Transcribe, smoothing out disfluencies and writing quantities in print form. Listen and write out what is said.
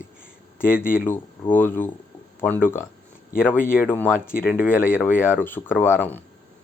తేదీలు, రోజు, పండుగ. 27 మార్చి 2026 శుక్రవారం.